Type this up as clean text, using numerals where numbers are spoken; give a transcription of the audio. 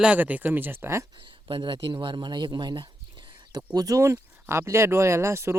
लागत आहे कमी जास्त. हा 15 3 वार म्हणा, एक महिना. तर कुजून आपल्या डोळ्याला सुरू.